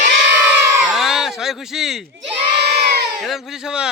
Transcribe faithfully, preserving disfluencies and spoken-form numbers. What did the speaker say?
হ্যাঁ, সবাই খুশি? কিরম খুশি সবাই?